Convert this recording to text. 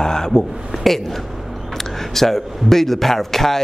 Well, n. So b to the power of k